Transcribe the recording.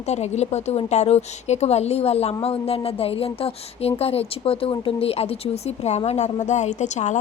రగిలిపోతూ ఉంటారు. ఇక వల్లి వాళ్ళ అమ్మ ఉందన్న ధైర్యంతో ఇంకా రెచ్చిపోతూ ఉంటుంది. అది చూసి ప్రేమ నర్మద అయితే చాలా.